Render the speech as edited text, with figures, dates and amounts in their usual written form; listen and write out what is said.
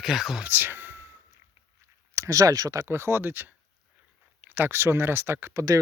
Таке, хлопці. Жаль, що так виходить. Так все не раз так подивишся.